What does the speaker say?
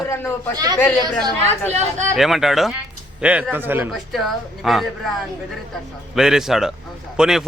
నువ్వు ఫస్ట్ పేరు చెప్పురా నువ్వు అంటాడు సార్. ఏమంటాడు? ఏ సైలెంట్. ఫస్ట్ నీ పేరు చెప్పురా అని బెదిరిస్తారు సార్. బెదిరిస్తాడు. పోనీ.